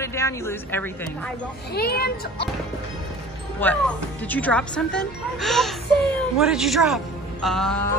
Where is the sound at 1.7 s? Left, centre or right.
Left.